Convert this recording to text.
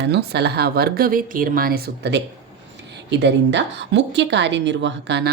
ಸಲಹಾ ವರ್ಗವೇ ತೀರ್ಮಾನಿಸುತ್ತದೆ. ಇದರಿಂದ ಮುಖ್ಯ ಕಾರ್ಯನಿರ್ವಾಹಕ.